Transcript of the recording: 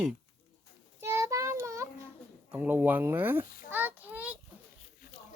เจอบ้านมด ต้องระวังนะ โอเค